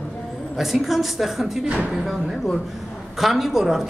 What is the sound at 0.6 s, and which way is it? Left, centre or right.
A man's voice, centre.